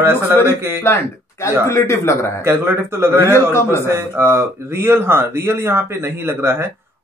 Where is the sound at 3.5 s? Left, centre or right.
Left.